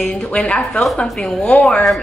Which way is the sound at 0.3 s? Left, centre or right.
Left.